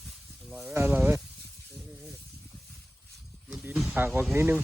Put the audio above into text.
อร่อยเว้ย อร่อยเว้ย มีดินผักออกนิดนึง